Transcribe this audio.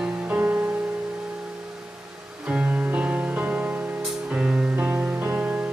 (no speech)